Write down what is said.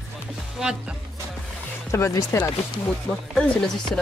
Vaata. Sa pead vist heledust muutma sinna sisse.